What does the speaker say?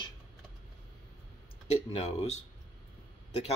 It knows the